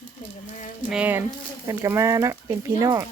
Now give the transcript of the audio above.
แม่นเพิ่นก็มาเนาะเป็นพี่น้อง